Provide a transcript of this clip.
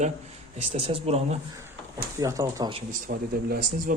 İstəsəz buranı yataq otağı kimi istifadə edə bilərsiniz və.